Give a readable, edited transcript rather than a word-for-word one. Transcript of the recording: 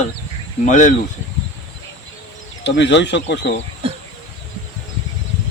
મળેલું છે. તમે જોઈ શકો છો.